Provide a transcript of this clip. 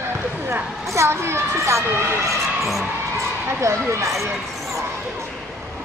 是啊，他想要去打独立。他可能是来练习吧。